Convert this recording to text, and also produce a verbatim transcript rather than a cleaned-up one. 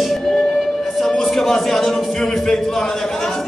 Essa música é baseada num filme feito lá na década de